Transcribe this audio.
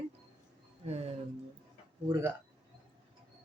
ஊறுகாய்.